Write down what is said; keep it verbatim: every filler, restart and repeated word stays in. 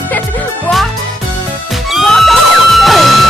What? What?